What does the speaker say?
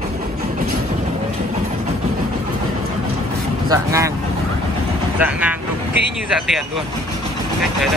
Dạ ngang. Dạ ngang đúng kỹ như dạ tiền luôn. Khách thấy.